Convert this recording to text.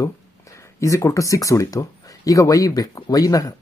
Is equal to 6 ಉಳಿತು. ಈಗ Y ಬೇಕು, ವೈನ.